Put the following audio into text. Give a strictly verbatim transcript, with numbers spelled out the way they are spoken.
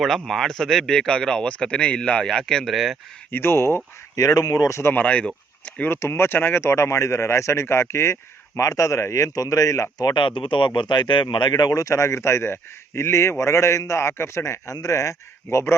ಮಾಡಿಸೋದೇ ಬೇಕಾಗಿರೋ ಅವಶ್ಯಕತೆನೇ ಇಲ್ಲ. ಯಾಕೆಂದರೆ ಇದು ಎರಡು ಮೂರು ವರ್ಷದ ಮರ ಇದು. ಇವರು ತುಂಬ ಚೆನ್ನಾಗೇ ತೋಟ ಮಾಡಿದ್ದಾರೆ, ರಾಸಾಯನಿಕ ಹಾಕಿ ಮಾಡ್ತಾ ಇದ್ದಾರೆ, ಏನು ತೊಂದರೆ ಇಲ್ಲ. ತೋಟ ಅದ್ಭುತವಾಗಿ ಬರ್ತೈತೆ, ಮರ ಗಿಡಗಳು ಚೆನ್ನಾಗಿರ್ತಾ ಇದೆ. ಇಲ್ಲಿ ಹೊರಗಡೆಯಿಂದ ಆಕರ್ಷಣೆ ಅಂದರೆ ಗೊಬ್ಬರ.